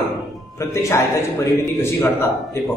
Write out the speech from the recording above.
प्रत्यक्ष आयताची परिमिती कशी काढतात ते पाहू.